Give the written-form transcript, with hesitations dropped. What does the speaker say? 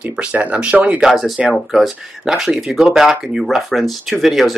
And I'm showing you guys this animal because, and actually if you go back and you reference two videos